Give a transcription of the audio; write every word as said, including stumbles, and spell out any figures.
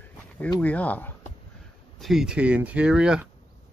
Here we are. T T interior.